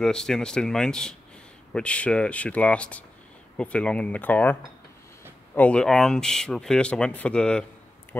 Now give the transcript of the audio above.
The stainless steel mounts, which should last hopefully longer than the car. All the arms replaced. I went for the